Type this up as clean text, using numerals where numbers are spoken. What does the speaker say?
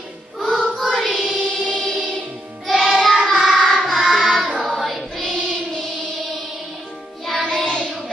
Bucurii de la mama noi primim, ea ne.